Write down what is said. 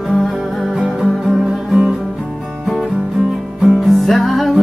'Cause I